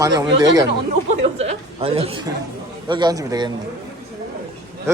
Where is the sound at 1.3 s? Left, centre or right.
Centre.